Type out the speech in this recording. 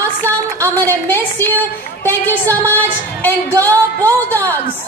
Awesome. I'm gonna miss you. Thank you so much. And go Bulldogs!